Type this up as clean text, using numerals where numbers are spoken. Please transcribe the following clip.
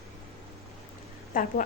তারপর।